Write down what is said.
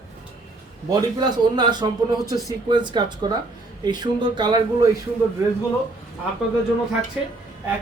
Body plus ওড়না সম্পূর্ণ হচ্ছে সিকোয়েন্স কাজ করা। এই সুন্দর কালারগুলো, এই সুন্দর ড্রেসগুলো আপনাদের জন্য থাকছে।